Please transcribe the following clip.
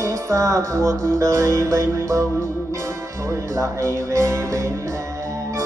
Xa cuộc đời bên bông, tôi lại về bên em.